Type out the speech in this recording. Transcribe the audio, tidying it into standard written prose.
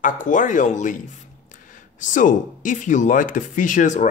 Aquarium leaf. So, if you like the fishes or